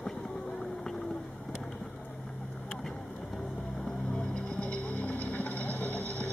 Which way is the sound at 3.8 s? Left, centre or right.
Centre.